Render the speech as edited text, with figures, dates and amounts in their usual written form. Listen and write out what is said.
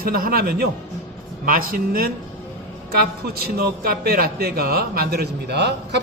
하나면요, 맛있는 카푸치노 카페 라떼가 만들어집니다.